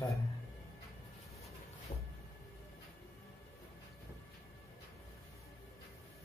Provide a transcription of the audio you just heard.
है।